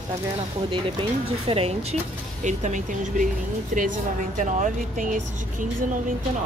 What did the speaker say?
Tá vendo? A cor dele é bem diferente. Ele também tem uns brilhinhos, R$ 13,99, e tem esse de R$ 15,99.